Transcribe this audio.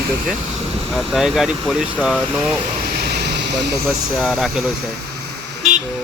છે. ત્યાં ગાડી પોલીસનો બંદોબસ્ત રાખેલો છે. તો.